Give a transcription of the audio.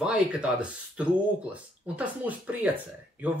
Tvaika tādas strūklas, un tas mūs priecē, jo